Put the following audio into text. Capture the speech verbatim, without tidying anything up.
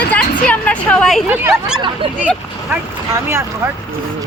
যাচ্ছি আমরা সবাই। আমি আসবো।